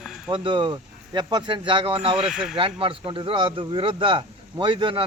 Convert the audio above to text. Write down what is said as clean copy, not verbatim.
ಒಂದು 70 ಸೆಂಟ್ ಜಾಗವನ್ನು ಅವರ ಹೆಸರು ಗ್ರ್ಯಾಂಟ್ ಮಾಡಿಸ್ಕೊಂಡಿದ್ರು. ಅದು ವಿರುದ್ಧ ಮೊಯ್ದೀನ್.